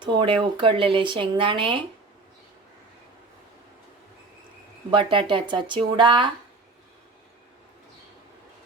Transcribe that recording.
थोडे उकडलेले शेंगदाणे, बटाट्याचा चिवडा.